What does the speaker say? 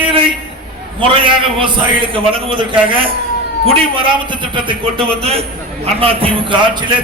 நீரை முறையாக விவசாயிகளுக்கு வழங்குவதற்காக குடிமராமத்து திட்டத்தை கொண்டு வந்து அதிமுக ஆட்சியிலே.